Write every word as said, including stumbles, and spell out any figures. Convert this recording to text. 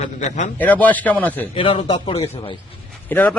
দেখান। এটা বয়স কেমন আছে? এটারও দাঁত পড়ে গেছে ভাই। এটার আপনার।